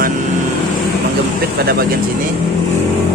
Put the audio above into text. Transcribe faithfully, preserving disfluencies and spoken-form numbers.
Menggempit pada bagian sini.